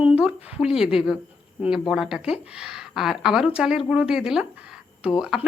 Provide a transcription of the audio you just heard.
সুন্দর ফুলিয়ে দেবে বড়াটাকে। আর আবারও চালের গুঁড়ো দিয়ে দিলাম। তো আপনার।